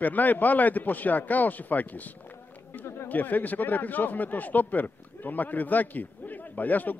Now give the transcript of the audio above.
Περνάει μπάλα εντυπωσιακά ο Σηφάκης. Και φεύγει σε κόντρα επίθεση ΟΦΗ με τον στόπερ, τον Μακρυδάκη. Μπαλιά στον